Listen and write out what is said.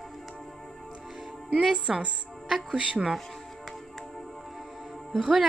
Naissance, accouchement.